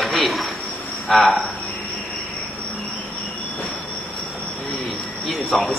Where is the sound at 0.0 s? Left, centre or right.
Centre.